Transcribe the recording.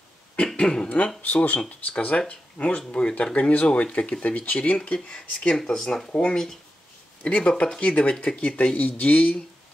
Ну, сложно тут сказать. Может, будет организовывать какие-то вечеринки, с кем-то знакомить, либо подкидывать какие-то идеи.